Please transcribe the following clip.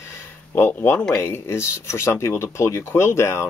Well, one way is for some people to pull your quill down.